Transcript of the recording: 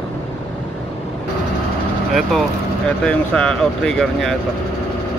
Ito yung sa outrigger niya ito.